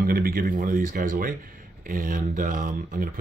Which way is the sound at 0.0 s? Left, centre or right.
Right.